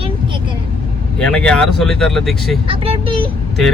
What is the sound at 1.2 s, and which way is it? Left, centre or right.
Speech, centre.